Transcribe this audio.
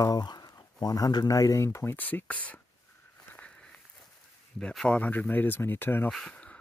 118.6, about 500 metres when you turn off.